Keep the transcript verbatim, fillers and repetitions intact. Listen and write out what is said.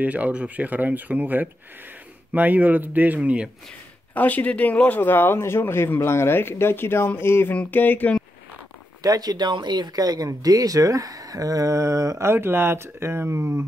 Deze auto's op zich ruimte genoeg hebt. Maar hier wil het op deze manier. Als je dit ding los wilt halen, is ook nog even belangrijk dat je dan even kijken, dat je dan even kijken deze uh, uitlaat um,